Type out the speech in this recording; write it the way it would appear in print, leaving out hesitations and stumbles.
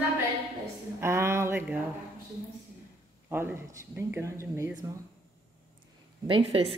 Ah, legal. Olha, gente, bem grande mesmo. Bem fresquinho.